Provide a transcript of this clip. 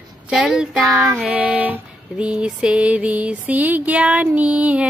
चलता है। री से ऋषि ज्ञानी है।